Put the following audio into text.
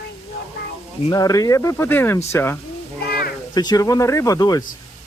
На риби подивимося. Це червона риба, доць.